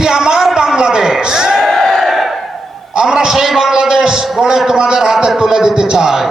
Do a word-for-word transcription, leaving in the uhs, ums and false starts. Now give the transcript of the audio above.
আমার বাংলাদেশ। আমরা সেই বাংলাদেশ গড়ে তোমাদের হাতে তুলে দিতে চাই।